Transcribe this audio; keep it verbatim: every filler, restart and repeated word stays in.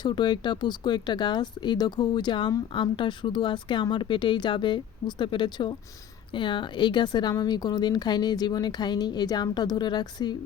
ছোট একটা পুচকো একটা গাছ। এই দেখো ওই যে আম, আমটা শুধু আজকে আমার পেটেই যাবে, বুঝতে পেরেছো? এই গাছের আম আমি কোনোদিন খাইনি, জীবনে খাইনি। এই যে আমটা ধরে রাখছি।